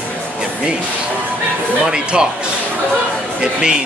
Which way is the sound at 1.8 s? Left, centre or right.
Centre.